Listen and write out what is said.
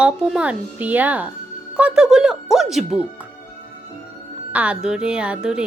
অপমান প্রিয়া, কতগুলো উজবুক। আদরে আদরে।